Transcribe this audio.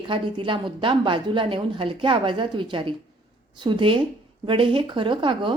एखादी तिला मुद्दाम बाजूला नेऊन हलक्या आवाजात विचारी, सुधे गडे हे खरं का गं?